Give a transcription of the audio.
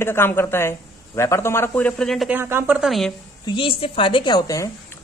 का काम करता है। वेपर तो हमारा कोई रेफ्रिजरेंट का यहाँ काम करता नहीं है। तो ये इससे फायदे क्या होते हैं?